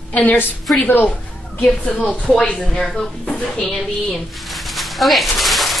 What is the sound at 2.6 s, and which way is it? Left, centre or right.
Speech, centre.